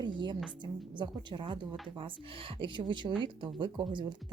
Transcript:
Приємностям, захоче радувати вас. Якщо ви чоловік, то ви когось будете.